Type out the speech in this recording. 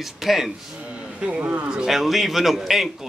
Pens and leaving them inkless.